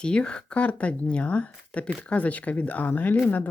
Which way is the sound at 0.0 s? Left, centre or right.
Left.